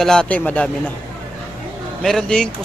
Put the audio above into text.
Kalahati, madami na. Meron din.